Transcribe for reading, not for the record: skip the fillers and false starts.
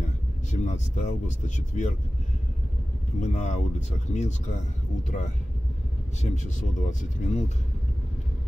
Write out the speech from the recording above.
17 августа, четверг. Мы на улицах Минска. Утро, 7 часов 20 минут.